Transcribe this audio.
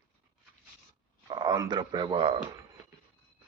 Andhraprabha.